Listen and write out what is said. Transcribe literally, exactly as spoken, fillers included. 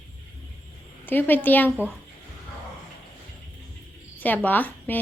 ถือไปเตียงผู้ แซ่บบ่แม่